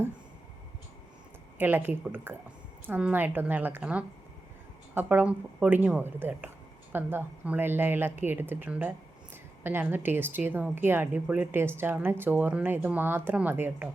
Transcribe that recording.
ഇളക്കി കൊടുക്കുക. നന്നായിട്ടൊന്ന് ഇളക്കണം, പപ്പടം പൊടിഞ്ഞു പോകരുത് കേട്ടോ. അപ്പം എന്താ, നമ്മളെല്ലാം ഇളക്കി എടുത്തിട്ടുണ്ട്. അപ്പം ഞാനൊന്ന് ടേസ്റ്റ് ചെയ്ത് നോക്കി, അടിപൊളി ടേസ്റ്റാണ്. ചോറിന് ഇത് മാത്രം മതി കേട്ടോ.